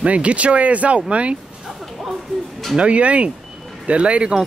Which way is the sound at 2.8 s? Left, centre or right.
Right.